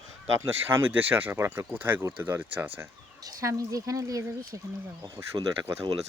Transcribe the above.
তো আপনার স্বামী দেশে আসার পর আপনার কোথায় ঘুরতে যাওয়ার ইচ্ছা আছে? স্বামী যেখানে নিয়ে যাবি সেখানে যাবো। ও, সুন্দর একটা কথা বলেছেন।